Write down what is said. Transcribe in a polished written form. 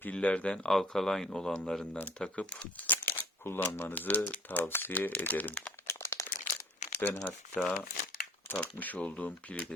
Pillerden alkaline olanlarından takıp kullanmanızı tavsiye ederim. Ben hatta takmış olduğum pili de